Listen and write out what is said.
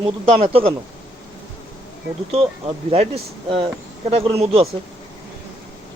মধুর দাম এত কেন? মধু তো ভ্যারাইটিস ক্যাটাগরির মধু আছে।